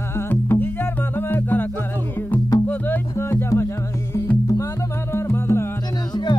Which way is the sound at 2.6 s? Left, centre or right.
Left.